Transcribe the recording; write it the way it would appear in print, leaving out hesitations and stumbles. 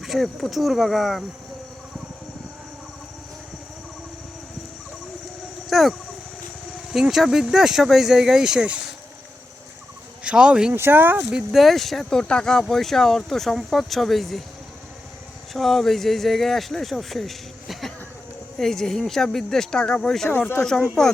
সে প্রচুর বাগান। যাই হোক, হিংসা বিদ্বেষ সব এই জায়গায় শেষ। সব হিংসা বিদ্বেষ, এত টাকা পয়সা অর্থ সম্পদ সব এই যে, সব এই যে, এই জায়গায় আসলে সব শেষ। এই যে হিংসা বিদ্বেষ, টাকা পয়সা অর্থ সম্পদ।